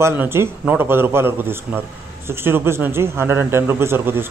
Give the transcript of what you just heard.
రూపాయల నుంచి 110 రూపాయల వరకు తీసుకున్నారు. 60 రూపీస్ నుంచి 110 రూపీస్ వరకు తీసుకున్నారు.